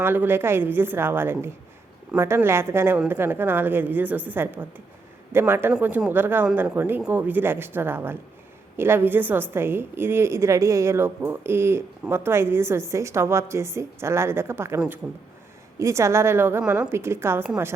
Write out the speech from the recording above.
4 లేక 5 విజిల్స్ రావాలండి. మటన్ లేతగానే ఉంది కనుక 4-5 విజిల్స్ వస్తే సరిపోద్ది. అదే మటన్ కొంచెం ముదరగా ఉందనుకోండి, ఇంకో విజిల్ ఎక్స్ట్రా రావాలి. ఇలా విజిల్స్ వస్తాయి. ఇది రెడీ అయ్యేలోపు ఈ మొత్తం 5 విజిల్స్ వస్తాయి. స్టవ్ ఆఫ్ చేసి చల్లారేదాకా పక్కన ఉంచుకుందాం. ఇది చల్లారేలోగా మనం పికిల్కి కావాల్సిన మసాలా.